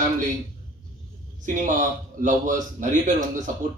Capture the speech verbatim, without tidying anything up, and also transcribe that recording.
Family, cinema lovers நிறைய பேர் வந்து சப்போர்ட்.